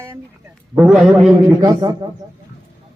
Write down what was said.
बहुआयामी विकास.